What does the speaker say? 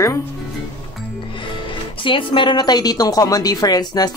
Since meron na tayo ditong common difference na